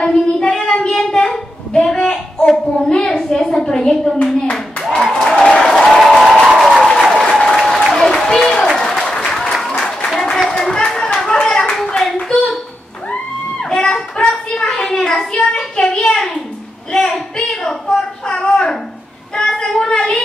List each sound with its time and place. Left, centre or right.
0.4 s child singing: centre
0.8 s a sound: centre
2.9 s a woman's voice: centre
5.3 s applause: centre
5.9 s applause: centre
10.6 s hands: centre
13.7 s a sound: centre
15.5 s child singing: centre
17.5 s child singing: centre